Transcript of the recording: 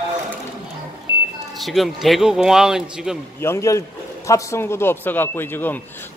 지금 대구공항은 지금 연결 탑승구도 없어갖고 지금.